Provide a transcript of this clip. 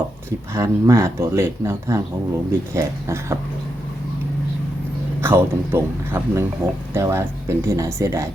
ที่ผ่านมาตัวเลขแนวทางของหลวงพี่แขกนะครับ เข้าตรงๆนะครับ16แต่ว่าเป็นที่น่าเสียดาย